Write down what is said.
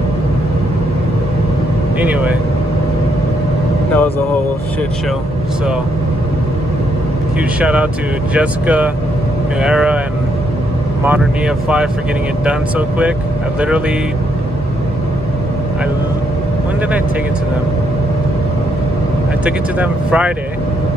Anyway, that was a whole shit show. So huge shout out to Jessica, New Era, and Modern EFI for getting it done so quick. When did I take it to them? I took it to them Friday.